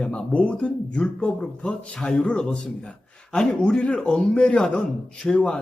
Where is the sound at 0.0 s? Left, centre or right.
Centre.